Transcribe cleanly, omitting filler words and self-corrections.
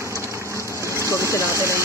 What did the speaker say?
इसको भी चलाते रहेंगे।